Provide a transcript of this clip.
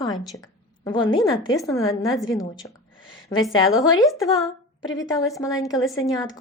Парканчик. Вони натиснули на дзвіночок. "Веселого Різдва!" – привіталось маленьке лисенятко.